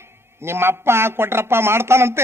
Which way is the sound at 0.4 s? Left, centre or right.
Right.